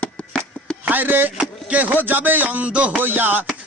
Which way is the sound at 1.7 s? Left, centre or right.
Right.